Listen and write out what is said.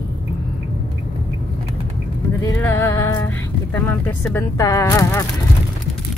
Alhamdulillah, kita mampir sebentar.